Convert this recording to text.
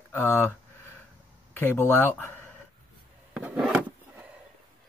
Cable out.